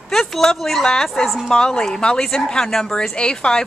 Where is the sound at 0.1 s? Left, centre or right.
Centre.